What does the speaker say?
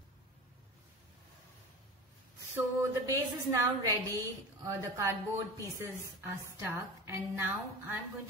So the base is now ready, the cardboard pieces are stuck, and now I'm going